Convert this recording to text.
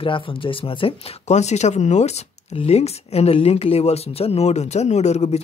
Graph हुन्छ। यसमा चाहिँ consist of nodes, links and link labels हुन्छ। नोड हुन्छ, नोडहरूको।